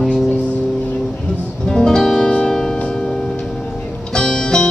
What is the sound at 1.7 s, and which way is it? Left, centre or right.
Music, centre.